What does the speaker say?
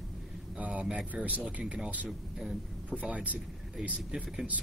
Mag ferrosilicon can also provide a significant